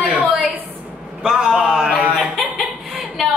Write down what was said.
Bye, boys. Bye. Bye. No.